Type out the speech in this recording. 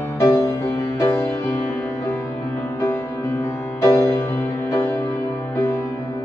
(no speech)